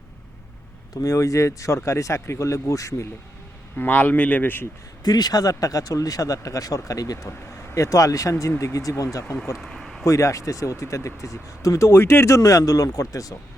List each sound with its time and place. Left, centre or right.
1.0 s speech: left
3.8 s speech: left
5.0 s speech: left
7.3 s speech: left
9.6 s a sound: centre
10.1 s speech: left